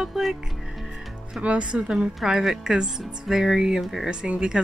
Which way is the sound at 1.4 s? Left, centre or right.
Right.